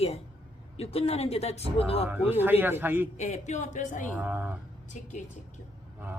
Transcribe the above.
이 끝나는 데다 집어넣어갖고 아, 요 사이야, 사이? 예, 뼈 사이. 아. 제껴, 제껴. 아.